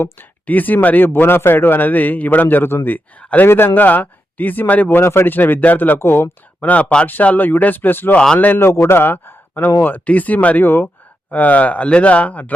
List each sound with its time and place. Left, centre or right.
0.4 s speech: left
3.2 s speech: left
3.4 s speech: left
6.6 s a man's voice: left